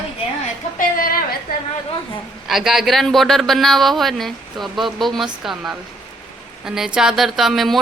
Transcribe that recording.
આ ઘાઘરાની બોર્ડર બનાવવા હોય ને તો આ બહુ બહુ મસ્ત કામ આવે. અને ચાદર તો અમે.